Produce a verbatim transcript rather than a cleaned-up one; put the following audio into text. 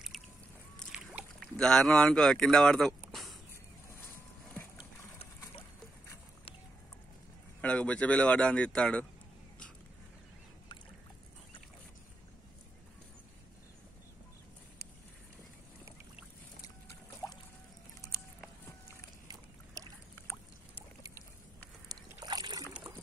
జారణం అనుకో కింద పడతావు. అక్కడ ఒక బొచ్చపిల్ల పడ్డా అని తీస్తాడు.